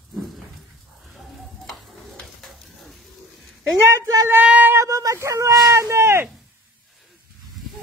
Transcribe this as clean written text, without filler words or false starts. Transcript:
Inyatheleyo bomakhelwane.